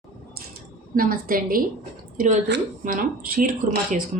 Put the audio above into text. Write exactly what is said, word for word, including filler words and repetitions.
నమస్తే అండి. ఈరోజు మనం షీర్ కుర్మా చేసుకుందాం.